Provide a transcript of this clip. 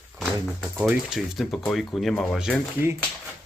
Kolejny pokoik, czyli w tym pokoiku nie ma łazienki.